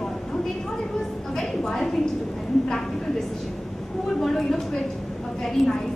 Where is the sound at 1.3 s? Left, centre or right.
Centre.